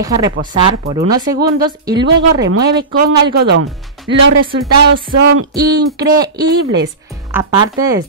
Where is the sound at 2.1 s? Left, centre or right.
Right.